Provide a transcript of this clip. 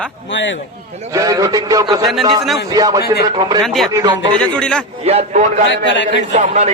माळेगाव. जय धोटिंगदेव. आपल्या नंदीचं नाव? सिया मच्छिंद्र ठोंबरे. नंदी. खोनी डोंबिवली. त्याच्या जोडीला? या दोन गाड्या सामना.